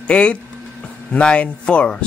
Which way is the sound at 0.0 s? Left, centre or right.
Centre.